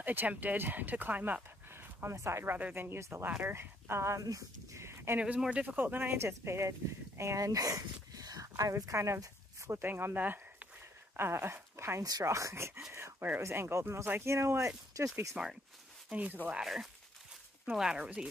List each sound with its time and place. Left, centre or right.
0.0 s speech: right
1.7 s a sound: right
2.5 s speech: right
4.2 s speech: right
5.2 s speech: centre; by 12.0 s right
12.0 s speech: right
12.9 s a sound: right
13.4 s speech: right
15.4 s speech: centre
16.6 s speech: centre